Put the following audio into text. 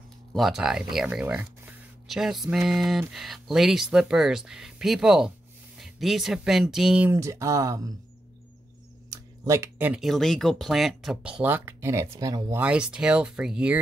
Lots of ivy everywhere. Jasmine. Lady slippers. People, these have been deemed like an illegal plant to pluck, and it's been a wise tale for years.